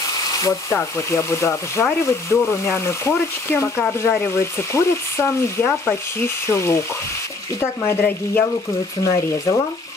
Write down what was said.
Вот так вот я буду обжаривать до румяной корочки. Пока обжаривается курица, я почищу лук. Итак, мои дорогие, я луковицу нарезала.